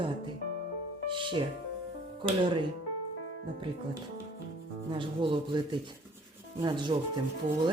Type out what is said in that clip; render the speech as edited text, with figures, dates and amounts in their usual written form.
Додати ще кольори. Наприклад, наш голуб летить над жовтим полем.